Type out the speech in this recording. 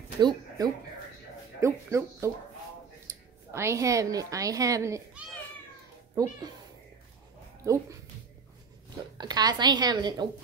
Nope, nope. Nope, nope, nope. I ain't having it. I ain't having it. Nope. Nope. Guys, I ain't having it. Nope.